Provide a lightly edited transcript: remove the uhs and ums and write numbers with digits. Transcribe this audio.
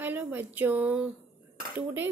Hello बच्चों, today.